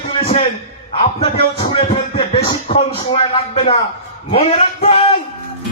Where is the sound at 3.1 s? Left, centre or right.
Left.